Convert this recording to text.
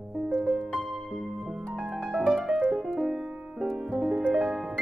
(no speech)